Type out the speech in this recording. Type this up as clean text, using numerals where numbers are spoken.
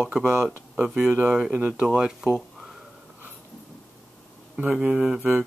Walkabout of Viadar in a delightful, very